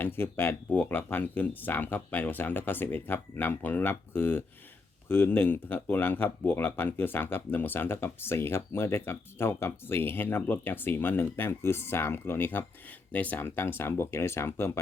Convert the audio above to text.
นคือ 8 บวกหลักพันคือ3ครับ8บวก3เท่ากับ11ครับนำผลลัพธ์คือ 1ตัวหลังครับบวกหลักพันคือ3ครับ1บวก3เท่ากับ4ครับเมื่อได้กับเท่ากับ 4 ให้นับลบจาก 4 มา 1 แต้มคือ3ตัวนี้ครับได้ 3 ตั้ง 3 บวกจากได้3เพิ่มไป